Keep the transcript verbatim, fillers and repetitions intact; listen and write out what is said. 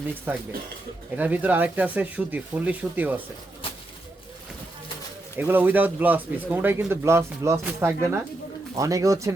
Mix থাকবে। এটার ভিতরে আরেকটা আছে সুতি, ফুললি সুতিও আছে। এগুলো without blouse piece, কোনোটাই কিন্তু blouse blouse piece থাকবে না। অনেকে হচ্ছে।